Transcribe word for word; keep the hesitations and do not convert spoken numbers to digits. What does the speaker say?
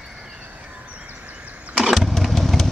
(no speech)